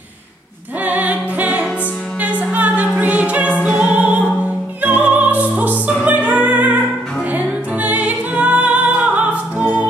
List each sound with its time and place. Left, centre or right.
0.8 s music: centre
3.6 s opera: centre
4.8 s music: right